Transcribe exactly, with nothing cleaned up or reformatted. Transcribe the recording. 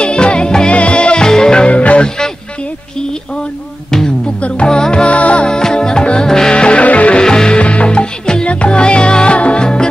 Geedkii oon ku garwaaqsanahaa. Ilagoya.